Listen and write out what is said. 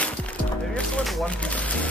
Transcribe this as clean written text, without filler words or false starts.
Maybe you have to win 1v.